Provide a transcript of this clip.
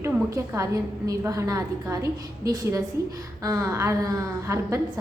ಮುಖ್ಯ ಕಾರ್ಯನಿರ್ವಹಣಾಧಿಕಾರಿ, the Sirsi urban.